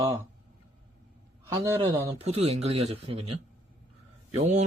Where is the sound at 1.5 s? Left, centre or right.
Centre.